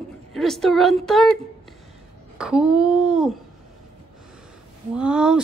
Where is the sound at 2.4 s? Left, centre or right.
Centre.